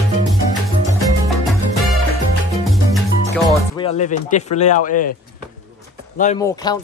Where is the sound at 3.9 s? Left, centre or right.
Left.